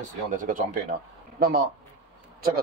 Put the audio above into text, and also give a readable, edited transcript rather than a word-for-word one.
使用的这个装备呢，那么这个。